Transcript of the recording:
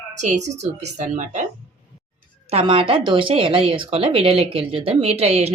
చేసి చూపిస్తాను అనమాట. టమాటా దోశ ఎలా చేసుకోవాలో వీడియోలోకి వెళ్ళి చూద్దాం. మీరు ట్రై చేసిన.